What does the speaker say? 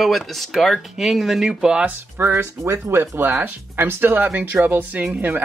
With the Skar King, the new boss, first with Whiplash. I'm still having trouble seeing him.